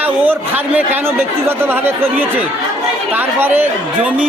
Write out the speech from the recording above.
ওর ফার্মে কেন ব্যক্তিগতভাবে করিয়েছে? তারপরে জমি।